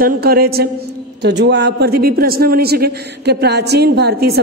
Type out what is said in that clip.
કરે છે. તો જો આ પરથી બી પ્રશ્ન બની શકે કે પ્રાચીન ભારતીય.